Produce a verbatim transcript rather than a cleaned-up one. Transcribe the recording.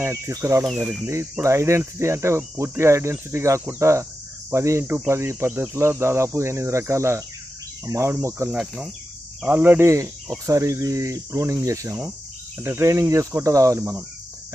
తీసుకురావడం జరిగింది. ఇప్పుడు ఐడెంటిటీ అంటే పూర్తిగా ఐడెంటిటీ కాకుండా పది ఇంటూ పది పద్ధతిలో దాదాపు ఎనిమిది రకాల మామిడి మొక్కలు నాటినాం. ఆల్రెడీ ఒకసారి ఇది ప్రూనింగ్ చేసాము. అంటే ట్రైనింగ్ చేసుకుంటూ రావాలి మనం.